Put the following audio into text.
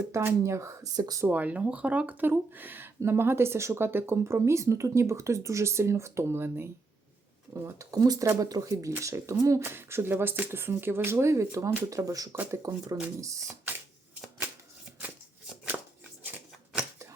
Питаннях сексуального характеру, намагатися шукати компроміс, ну тут ніби хтось дуже сильно втомлений. От. Комусь треба трохи більше. І тому, якщо для вас ці стосунки важливі, то вам тут треба шукати компроміс.